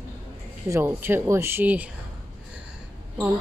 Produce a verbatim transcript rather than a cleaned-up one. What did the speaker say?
Rong chơi ô xí.